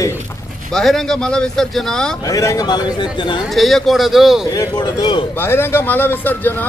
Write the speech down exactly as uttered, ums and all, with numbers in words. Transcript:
బహిరంగ మల విసర్జన బహిరంగ మల విసర్జన చేయకూడదు చేయకూడదు. బహిరంగ మల విసర్జన.